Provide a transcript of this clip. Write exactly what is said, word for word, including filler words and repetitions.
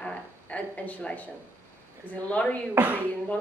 Uh, insulation. Because a lot of you will be in a lot.